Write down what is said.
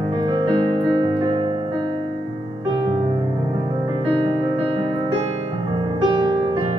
(no speech)